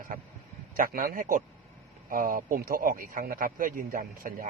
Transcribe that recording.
นะครับ จากนั้นให้กด ปุ่มโทรออกอีกครั้งนะครับ เพื่อยืนยันสัญญาณ